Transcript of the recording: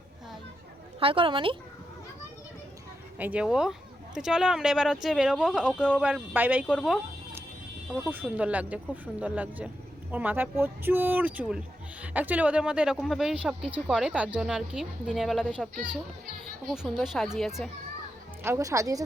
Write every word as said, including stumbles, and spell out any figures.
High করো মানি। এই যে ও। তো চলো আমরা এবার হচ্ছে বেরোবো, ওকেও এবার বাই বাই করবো। ওকে খুব সুন্দর লাগছে, খুব সুন্দর লাগছে। ওর মাথায় প্রচুর চুল। অ্যাকচুয়ালি ওদের মধ্যে এরকমভাবেই সব কিছু করে, তার জন্য আর কি দিনের বেলাতে সব কিছু। খুব সুন্দর সাজিয়েছে, আর ওকে সাজিয়েছে।